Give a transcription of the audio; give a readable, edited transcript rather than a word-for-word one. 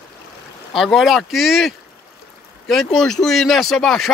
Agora aqui, quem construir nessa baixada.